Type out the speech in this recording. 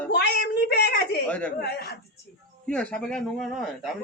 ভয় এমনি পেয়ে গেছে। ওই দেখো। কি হয়, সাপের গায়ে নোংরা নয়? আমি।